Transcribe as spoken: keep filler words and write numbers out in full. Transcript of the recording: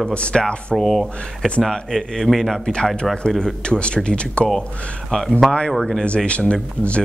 Of a staff role. It's not, it, it may not be tied directly to, to a strategic goal. Uh, my organization, the, the